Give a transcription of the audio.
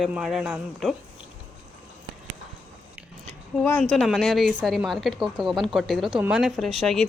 ಮಾಡೋಣ ಅಂದ್ಬಿಟ್ಟು. ಹೂವು ಅಂತೂ ನಮ್ಮ ಮನೆಯವರು ಈ ಸಾರಿ ಮಾರ್ಕೆಟ್ಗೆ ಹೋಗಿ ತೊಗೊಬಂದು ಕೊಟ್ಟಿದ್ರು. ತುಂಬಾ ಫ್ರೆಶ್ ಆಗಿ.